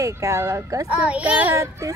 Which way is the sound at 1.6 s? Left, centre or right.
Right.